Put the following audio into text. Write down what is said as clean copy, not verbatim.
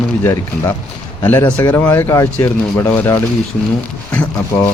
വിചാരിക്കണ്ട. നല്ല രസകരമായ കാഴ്ചയായിരുന്നു. ഇവിടെ ഒരാൾ വീശുന്നു, അപ്പോൾ.